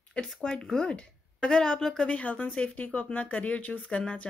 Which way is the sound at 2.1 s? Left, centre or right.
Left.